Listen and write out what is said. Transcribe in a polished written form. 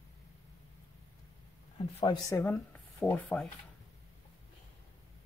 and 5745.